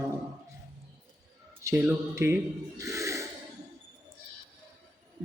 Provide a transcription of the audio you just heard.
সেই লোকটি।